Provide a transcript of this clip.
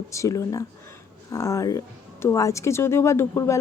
হচ্ছিল না। আর তো আজকে যদিও বা দুপুরবেলা।